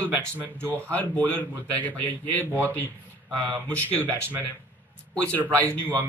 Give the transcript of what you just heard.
Batsman जो हर bowler बोलता है कि भैया ये बहुत ही मुश्किल बैट्समैन है, कोई सरप्राइज नहीं हुआ।